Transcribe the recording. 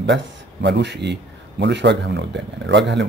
بس ملوش إيه؟ ملوش واجهه من قدام. يعني الواجهة اللي من.